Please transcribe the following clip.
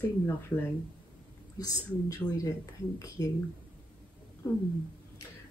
Been lovely. We've so enjoyed it. Thank you.